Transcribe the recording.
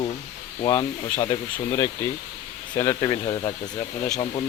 1 ও সাথে খুব সুন্দর একটি সেন্টার টেবিল সাথে থাকতেছে। আপনাদের সম্পূর্ণ।